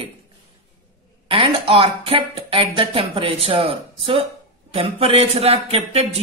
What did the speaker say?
And are kept at the temperature. So temperature are kept at